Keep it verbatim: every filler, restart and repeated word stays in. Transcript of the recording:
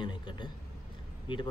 එකට. ඊට.